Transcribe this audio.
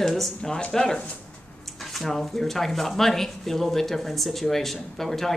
Is not better. Now, if we were talking about money, it'd be a little bit different situation, but we're talking